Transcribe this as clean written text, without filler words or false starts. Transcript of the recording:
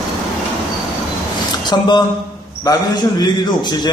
3번 마그네슘 liquid oxygen.